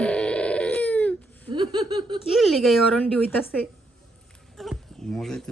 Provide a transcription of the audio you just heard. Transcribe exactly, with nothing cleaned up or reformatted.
কি লিগাই অরন্ডি হইতাছে? মজাই তো।